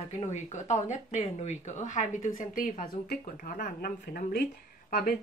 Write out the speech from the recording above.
Cái nồi cỡ to nhất, đây là nồi cỡ 24 cm và dung tích của nó là 5,5 lít. Và bên